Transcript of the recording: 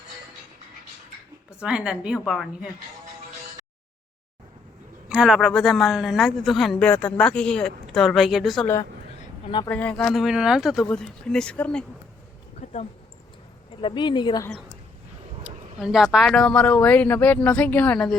પછી વાહિંદાને ભીહું પાવાની છે. હાલો, આપણે બધા માલને નાખી દીધું હોય ને, બે ત્રણ બાકી છે. તો ભાઈ કે ડૂસો લેવા અને આપણે જ્યાં કાંધું મીનું હાલતું હતું બધું ફિનિશ કરી નાખ્યું, ખતમ. એટલે બી નીકળ્યા છે. અને જ્યાં પાડો અમારો વૈડીનો પેટનો થઈ ગયો હોય ને.